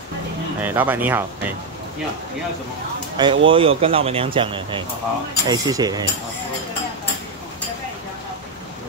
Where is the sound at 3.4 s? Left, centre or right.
Centre.